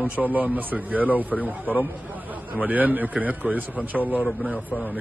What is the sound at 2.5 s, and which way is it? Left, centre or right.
A man's voice, right.